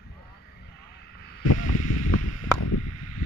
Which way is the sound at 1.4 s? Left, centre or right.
Left.